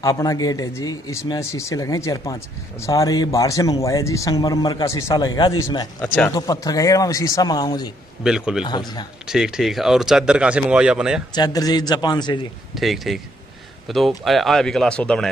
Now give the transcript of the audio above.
अपना गेट है जी, इसमें शीशे लगे हैं 4-5, सारे ये बाहर से मंगवाए जी, संगमरमर का शीशा लगेगा जी इसमें। अच्छा। और तो पत्थर का ही मैं शीशा मंगाऊंगा जी। बिल्कुल बिल्कुल। हाँ जी, हाँ। ठीक ठीक। और चादर कहाँ से मंगवाई आपने? चादर जी जापान से जी। ठीक ठीक। तो आया भी क्लास सौदा बनाया।